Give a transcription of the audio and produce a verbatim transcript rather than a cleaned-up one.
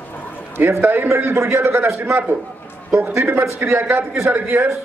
Η εφταήμερη λειτουργία των καταστημάτων, το χτύπημα της κυριακάτικης αργίας.